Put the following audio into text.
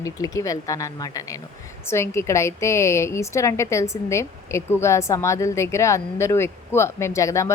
అన్నిటికి వెళ్తానన్నమాట నేను. సో ఇంక ఇక్కడైతే ఈస్టర్ అంటే తెలిసిందే, ఎక్కువగా సమాధుల దగ్గర అందరూ ఎక్కువ. మేము జగదాంబ.